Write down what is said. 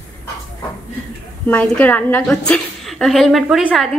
মা এদিকে রান্না করছে, হেলমেট পরেই সারাদিন।